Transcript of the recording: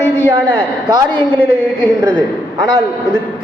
ரீதியான காரியங்களிலே இருக்குகின்றது. ஆனால் இது